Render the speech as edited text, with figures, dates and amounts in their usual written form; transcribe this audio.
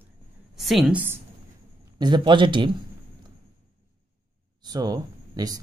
Since this is the positive, so this